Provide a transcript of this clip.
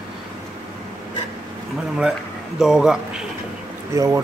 അപ്പോൾ നമ്മളെ ദോഗ.